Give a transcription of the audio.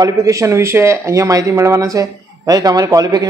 Qualification વિશે અહીંયા માહિતી મેળવવાના છે. ભાઈ, તમારી ક્વોલિફિકેશન.